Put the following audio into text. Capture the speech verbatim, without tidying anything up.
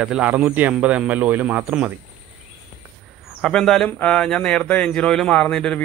അതിൽ അറുന്നൂറ്റി എൺപത് M L oil മാത്രം മതി. അപ്പോൾ എന്തായാലും ഞാൻ നേരത്തെ എഞ്ചിൻ ഓയിൽ മാറുന്നതിന്റെ ഒരു